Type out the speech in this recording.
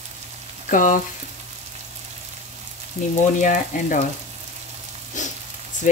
Cough, pneumonia and all. It's